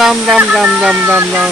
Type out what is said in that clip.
Ram Ram Ram Ram Ram Ram.